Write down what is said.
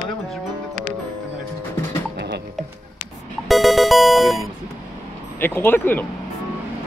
誰も自分で食べるとか言ってないですよ。あげてみます？え、ここで食うの？